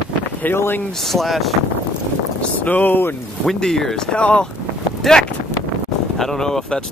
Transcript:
Hailing slash snow and windy as hell. Decked! I don't know if that's